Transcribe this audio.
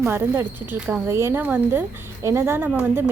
மருந்து அடிச்சிட்ருக்காங்க. ஏன்னா வந்து என்னதான் நம்ம வந்து.